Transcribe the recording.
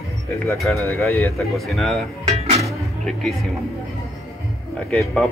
Es la carne de gallo, ya está cocinada. Riquísimo. Aquí hay papa.